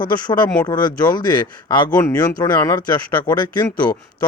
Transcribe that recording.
সদস্যরা মোটরের জল দিয়ে আগুন নিয়ন্ত্রণে আনার চেষ্টা করে, কিন্তু।